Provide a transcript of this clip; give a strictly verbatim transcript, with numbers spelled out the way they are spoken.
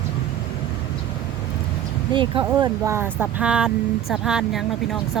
นี่เขาเอิ้นว่าสะพานสะพานหยังเนาะพี่น้องสะ